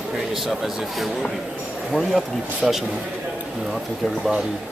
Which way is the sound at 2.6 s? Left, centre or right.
Centre.